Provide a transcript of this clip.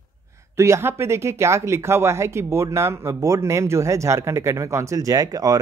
तो यहाँ पे देखिए क्या लिखा हुआ है कि बोर्ड नेम जो है झारखंड एकेडमिक काउंसिल जैक, और